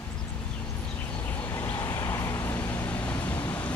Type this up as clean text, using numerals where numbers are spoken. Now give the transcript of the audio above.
(no speech)